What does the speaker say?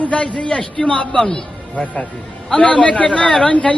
થાય છે એસટીમાં આપવાનું. વાત સાચી. અને અમે કેટલા હેરાન થઈ.